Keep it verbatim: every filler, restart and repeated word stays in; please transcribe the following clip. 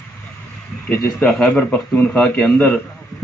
कि जिस तरह खैबर पख्तूनख्वा के अंदर।